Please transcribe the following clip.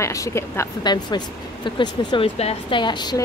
Might actually get that for Ben for Christmas or his birthday, actually.